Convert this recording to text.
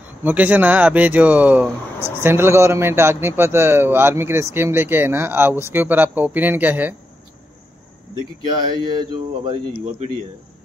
मुकेश ना, अभी जो central government Agnipath army के लिए स्कीम लेके है ना, उसके ऊपर आपका ओपिनियन क्या है? देखिए क्या है, ये जो हमारी जो युवा पीढ़ी है।